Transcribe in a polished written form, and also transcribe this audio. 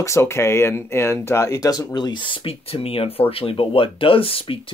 Looks okay, and it doesn't really speak to me, unfortunately, but what does speak to